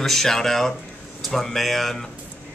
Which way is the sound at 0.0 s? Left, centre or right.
Centre.